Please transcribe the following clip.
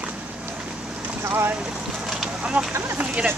God. I'm gonna get up.